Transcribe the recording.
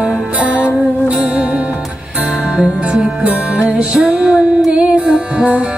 กัน เมื่อที่กุมมือฉันวันนี้ก็พบ